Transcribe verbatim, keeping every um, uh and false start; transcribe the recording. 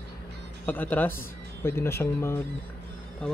Pag atras, pwede na siyang mag